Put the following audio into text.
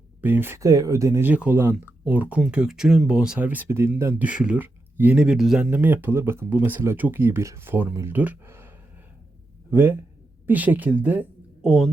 Benfica'ya ödenecek olan Orkun Kökçü'nün bonservis bedelinden düşülür. Yeni bir düzenleme yapılır. Bakın bu mesela çok iyi bir formüldür. Ve bir şekilde 10,